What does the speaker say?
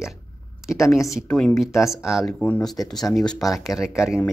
Y también si tú invitas a algunos de tus amigos para que recarguen.